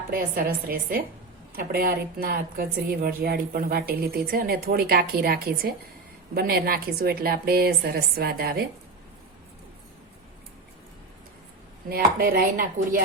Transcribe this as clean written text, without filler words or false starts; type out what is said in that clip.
આપણે સરસ રહેશે. આપણે આ રીતના કચરી વરિયાળી પણ વાટી લીધી છે અને થોડીક આખી રાખી છે. બંને નાખીશું એટલે આપણે સરસ સ્વાદ આવે. ને આપણે રાઈના કુરિયા.